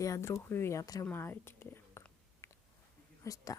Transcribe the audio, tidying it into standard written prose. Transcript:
А другою я тримаю тележку. Ось так.